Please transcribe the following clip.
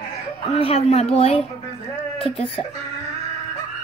I'm gonna have my boy take this.